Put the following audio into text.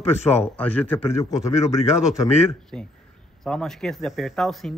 Pessoal, a gente aprendeu com o Altamir. Obrigado, Altamir. Sim. Só não esqueça de apertar o sininho.